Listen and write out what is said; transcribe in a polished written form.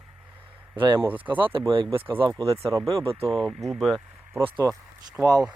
Вже я можу сказати, бо якби сказав, коли це робив би, то був би просто шквал.